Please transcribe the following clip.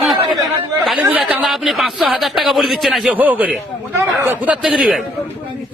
কালী পূজা চাঁদা আপনি 500 1000 টাকা বলে দিচ্ছেন আসে হো হো করে, তো কোথার থেকে দিবেন?